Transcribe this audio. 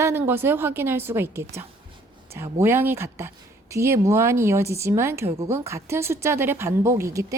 같다는 것을 확인할 수가 있겠죠. 자, 모양이 같다. 뒤에 무한히 이어지지만 결국은 같은 숫자들의 반복이기